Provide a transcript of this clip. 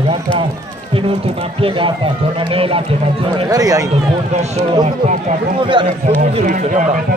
Penultima piegata con Mela che mantiene il comando, Burgos attacca con violenza.